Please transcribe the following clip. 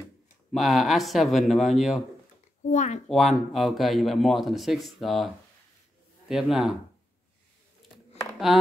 Mà add 7 là bao nhiêu? 1. 1. Ok, như vậy more than 6 rồi. Tiếp nào.